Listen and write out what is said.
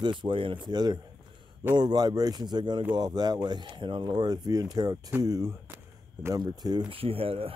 This way, and if the other lower vibrations, they're going to go off that way. And on Laura's Viintero 2, the number 2, she had a